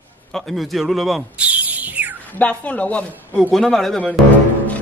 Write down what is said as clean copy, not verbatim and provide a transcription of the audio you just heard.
Ah, èmi ò tiẹ̀ ró lọ báwọn. Gba fóònù lọ́wọ́ mi. O kò nọ́mbà rẹ bẹ̀ mọ́ ni.